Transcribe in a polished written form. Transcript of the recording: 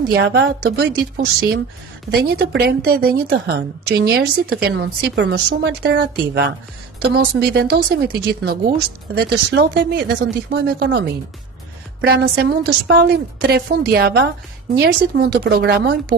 Fundjava të bëjë ditë pushim dhe një të premte dhe një të hënë, që njerëzit të kenë mundësi për më shumë alternativa, të mos mbivendosemi të gjithë në gusht dhe të shlodhemi dhe të ndihmojmë ekonominë. Pra nëse mund të shpallim tre fundjava, njerëzit mund të programojnë.